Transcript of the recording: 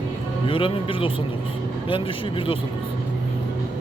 Yöremin 1.99. En düşüğü 1.99.